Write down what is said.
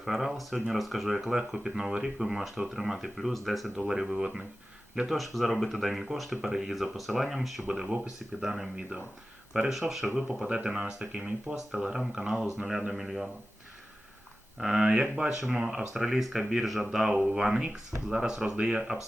Реферал. Сьогодні розкажу, як легко під Новий рік ви можете отримати плюс 10 доларів виводних. Для того, щоб заробити дані кошти, перейдіть за посиланням, що буде в описі під даним відео. Перейшовши, ви попадете на ось такий мій пост телеграм-каналу "З нуля до мільйона". Як бачимо, австралійська біржа DAO OneX зараз роздає.